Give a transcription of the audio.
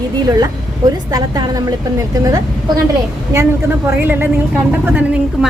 രീതിയിലുള്ള ഒരു സ്ഥലത്താണ് നമ്മളിപ്പം നിൽക്കുന്നത്. ഇപ്പോൾ കണ്ടില്ലേ, ഞാൻ നിൽക്കുന്ന പുറകിലെല്ലാം നിങ്ങൾ കണ്ടപ്പോൾ തന്നെ നിങ്ങൾക്ക്.